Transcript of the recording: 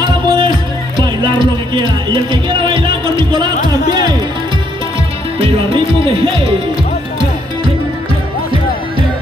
Ahora puedes bailar lo que quiera. Y el que quiera bailar con Nicolás también. Pero al ritmo de hey. Hey, hey, hey, hey.